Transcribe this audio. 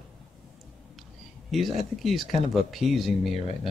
I think he's kind of appeasing me right now.